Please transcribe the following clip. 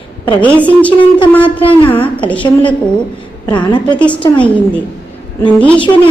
ప్రవేశించినంత మాత్రాన కలశములకు ప్రాణప్రతిష్టమయ్యింది. నందీశ్వరుని.